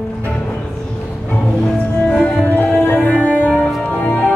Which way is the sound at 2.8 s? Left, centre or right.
Left.